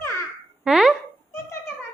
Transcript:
হ্যাঁ।